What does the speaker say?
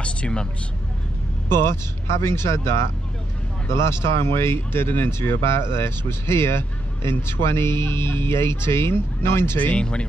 Last 2 months. But having said that, the last time we did an interview about this was here in 2018, 19, when it